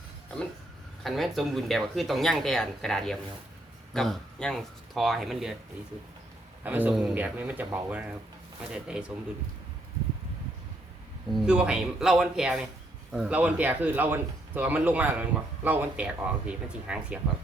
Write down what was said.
คันแม่นสมบูรณ์แบบก็คือต้องยั่งแต่อันกระดาษเหลี่ยมนี่ครับ กับยั่งทอให้มันเรียบที่สุด ถ้ามันสมบูรณ์แบบมันจะเบานะครับ มันจะได้สมดุล คือว่าให้เหลามันแผ่ไหม เหลามันแผ่คือเหลามัน ตัวมันลงมาแล้วแม่นบ่ เหลามันแตกออกสิ มันสิหางเสียบครับ